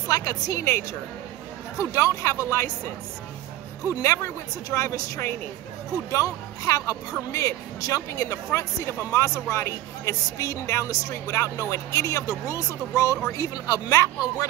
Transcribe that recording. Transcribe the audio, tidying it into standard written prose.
It's like a teenager who don't have a license, who never went to driver's training, who don't have a permit, jumping in the front seat of a Maserati and speeding down the street without knowing any of the rules of the road or even a map on where